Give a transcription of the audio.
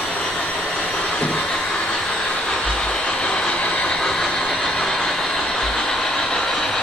(no speech)